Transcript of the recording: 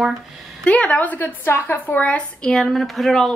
But yeah, that was a good stock up for us, and I'm gonna put it all